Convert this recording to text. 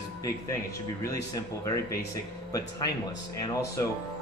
Big thing. It should be really simple, very basic, but timeless, and also